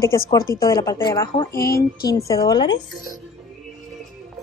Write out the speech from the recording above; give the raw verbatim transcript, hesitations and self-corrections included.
Que es cortito de la parte de abajo en quince dólares.